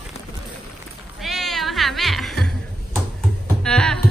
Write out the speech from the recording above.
เอ๊ะมาหาแม่